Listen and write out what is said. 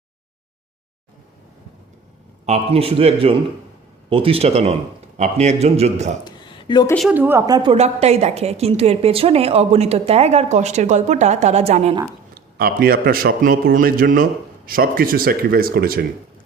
আপনি শুধু একজন প্রতিষ্ঠাতা নন, আপনি একজন যোদ্ধা। লোকে শুধু আপনার প্রোডাক্টটাই দেখে, কিন্তু এর পেছনে অগণিত ত্যাগ আর কষ্টের গল্পটা তারা জানে না। আপনি আপনার স্বপ্ন পূরণের জন্য সব কিছু স্যাক্রিফাইস করেছেন।